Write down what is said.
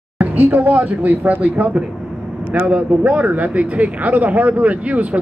An ecologically friendly company. Now, the water that they take out of the harbor and use for